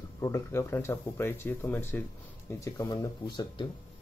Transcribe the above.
Product का friends आपको price चाहिए तो मेरे से नीचे कमेंट में पूछ सकते हो।